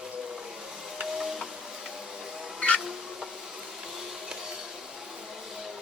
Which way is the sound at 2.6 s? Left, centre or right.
Left.